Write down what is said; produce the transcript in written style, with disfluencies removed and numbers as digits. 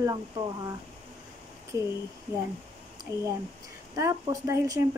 Lang to ha. Okay, yan. Ayan. Tapos, dahil syempre,